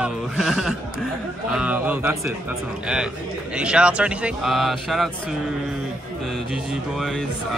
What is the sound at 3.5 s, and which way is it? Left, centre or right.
Speech, centre.